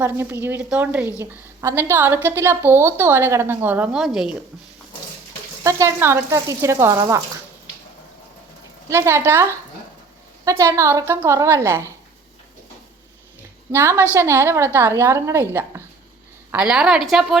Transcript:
പറഞ്ഞ് പിരിവിരുത്തോണ്ടിരിക്കും. എന്നിട്ട് ഉറക്കത്തിലാ പോത്ത് പോലെ കിടന്നങ്ങ് ഉറങ്ങുകയും ചെയ്യും. ഇപ്പം ചേട്ടൻ ഉറക്കമൊക്കെ ഇച്ചിരി കുറവാ ഇല്ല ചേട്ടാ? ഇപ്പം ചേട്ടൻ ഉറക്കം കുറവല്ലേ? ഞാൻ പക്ഷെ നേരം വെളുത്ത അറിയാറും കൂടെ ഇല്ല. അലാറം അടിച്ചാൽ പോലും.